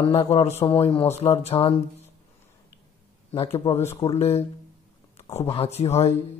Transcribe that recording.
রান্না করার সময় মশলার ঝাঁঝ নাকে প্রবেশ করলে খুব হাঁচি হয়।